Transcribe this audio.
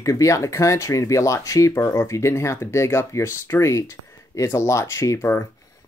You could be out in the country and it'd be a lot cheaper, or if you didn't have to dig up your street, it's a lot cheaper.